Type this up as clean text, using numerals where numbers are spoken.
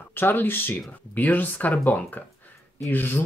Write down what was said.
Charlie Sheen bierze skarbonkę i rzuca.